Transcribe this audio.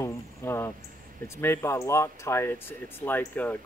It's made by Loctite. It's like